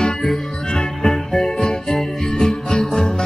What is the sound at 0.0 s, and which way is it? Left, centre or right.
Music, centre.